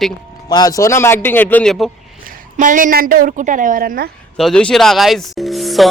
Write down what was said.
మా సోనం యాక్టింగ్ ఎట్లుంది చెప్పు. మళ్ళీ నిన్నంటే ఊరుకుంటారు ఎవరన్నా? సో చూసిరా గాయస్.